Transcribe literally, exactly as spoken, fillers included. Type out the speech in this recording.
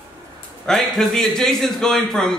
Right? Because the adjacent's going from